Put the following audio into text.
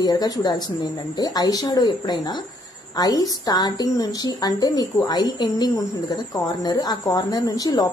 క్లియర్గా చూడాల్సింది ఏంటంటే ఐ షాడో ఎప్పుడైనా I starting నుంచి, అంటే మీకు I ending ఉంటుంది కదా కార్నర్, ఆ కార్నర్ నుంచి లోపల.